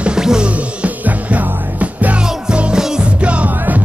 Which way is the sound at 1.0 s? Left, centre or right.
Right.